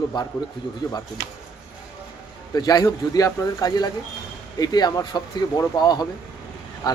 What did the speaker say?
বার করে খুঁজে খুঁজে বার করি। তো যাই হোক, যদি আপনাদের কাজে লাগে, এটাই আমার সব থেকে বড় পাওয়া হবে। আর